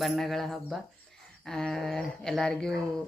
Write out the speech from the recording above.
ಬಣ್ಣಗಳ ಹಬ್ಬ. ಎಲ್ಲರಿಗೂ.